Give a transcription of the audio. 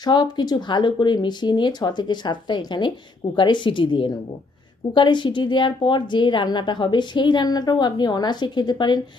সব কিছু ভালো করে মিশিয়ে নিয়ে 6 থেকে 7টা এখানে কুকারে সিটি দিয়ে নেবো। কুকারে সিটি দেওয়ার পর যে রান্নাটা হবে সেই রান্নাটাও আপনি অনায়াসে খেতে পারেন।